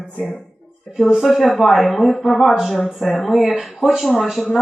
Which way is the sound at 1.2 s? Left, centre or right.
Centre.